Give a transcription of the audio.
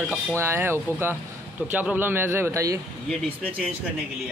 का फ़ोन आया है ओप्पो का, तो क्या प्रॉब्लम है बताइए। ये डिस्प्ले चेंज करने के लिए।